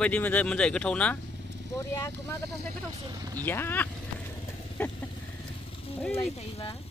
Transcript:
बायदि मोनजायो, गोथाव ना? बरिया, गुमा गोथावनिफ्राय गोथावसिन। या। बुंलायखायोबा।